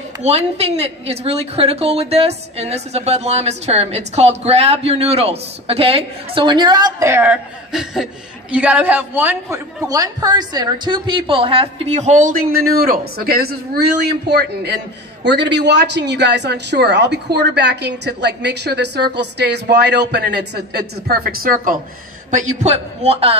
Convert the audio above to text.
One thing that is really critical with this, and this is a Bud Llamas term, it's called grab your noodles, okay? So when you're out there, you gotta have one person or two people have to be holding the noodles, okay? This is really important, and we're gonna be watching you guys on shore. I'll be quarterbacking to like make sure the circle stays wide open and it's a perfect circle. But you put one,